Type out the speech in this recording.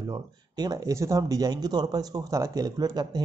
Load, ठीक है ना। ऐसे तो हम डिजाइन के तौर पर इसको सारा कैलकुलेट करते हैं।